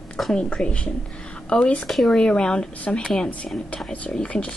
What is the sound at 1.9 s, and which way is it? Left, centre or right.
Speech, centre.